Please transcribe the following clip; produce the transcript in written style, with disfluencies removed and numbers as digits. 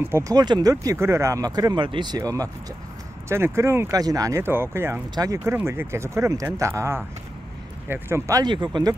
보폭을 좀 넓게 걸어라 막 그런 말도 있어요. 막 저는 그런 것까지는 안 해도 그냥 자기 걸음을 이렇게 계속 걸으면 된다. 예, 좀 빨리 걷고.